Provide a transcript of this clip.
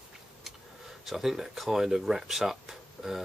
So I think that kind of wraps up.